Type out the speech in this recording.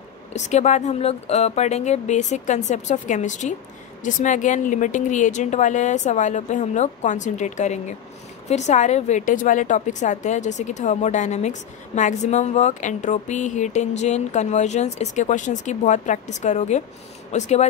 उसके बाद हम लोग पढ़ेंगे basic concepts of chemistry, जिसमें again limiting reagent वाले सवालों पे हम लोग कॉन्सेंट्रेट करेंगे। फिर सारे वेटेज वाले टॉपिक्स आते हैं, जैसे कि thermodynamics, maximum work, entropy, heat engine, conversions, इसके क्वेश्चंस की बहुत प्रैक्टिस करोगे। उसके बाद।